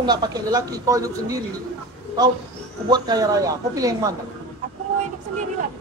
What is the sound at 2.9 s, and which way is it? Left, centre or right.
Speech, centre.